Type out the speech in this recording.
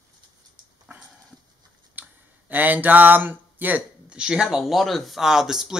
And yeah, she had a lot of the split.